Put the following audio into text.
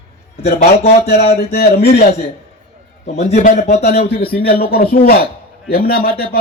અત્યારે બાળકો અત્યારે આ રીતે રમી રહ્યા છે, તો મનજીભાઈને પોતાને એવું થયું કે સિનિયર લોકોનો શું વાત, એમના માટે પણ.